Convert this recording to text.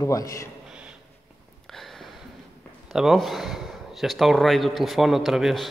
Baixo. Tá bom? Já está o raio do telefone outra vez.